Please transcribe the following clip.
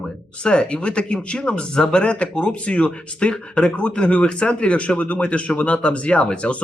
Все. І ви таким чином заберете корупцію з тих рекрутингових центрів, якщо ви думаєте, що вона там з'явиться.